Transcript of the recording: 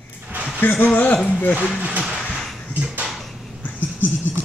Come on, buddy.